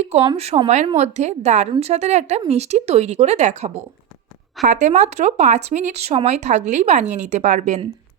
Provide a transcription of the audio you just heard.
কম সময়ের মধ্যে দারুণ স্বাদের একটা মিষ্টি তৈরি করে দেখাবো। হাতে মাত্র 5 মিনিট সময় থাকলেই বানিয়ে নিতে পারবেন।